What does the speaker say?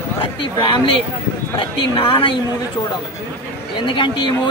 ప్రతి ఫ్యామిలీ, ప్రతి నాన్న ఈ మూవీ చూడాలి. ఎందుకంటే ఈ మూవీ.